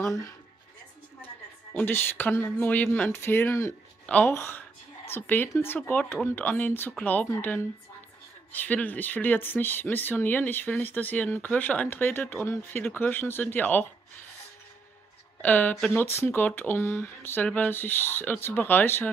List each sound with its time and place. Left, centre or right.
0.0 s speech: left
1.2 s music: centre
1.9 s speech: left
3.1 s speech: left
4.0 s a sound: centre
4.3 s speech: left
5.1 s speech: left
8.5 s speech: left
15.4 s speech: left